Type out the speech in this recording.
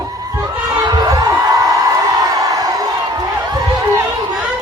સહકાર આપીશું. અને જ્યાં સુધી ન્યાય ના.